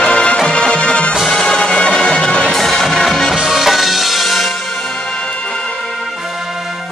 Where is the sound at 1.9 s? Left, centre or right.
Centre.